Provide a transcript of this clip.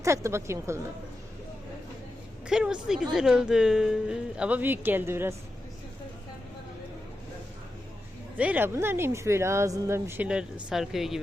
Taktı bakayım koluna. Kırmızı da güzel oldu. Ama büyük geldi biraz. Zehra, bunlar neymiş böyle ağzından bir şeyler sarkıyor gibi.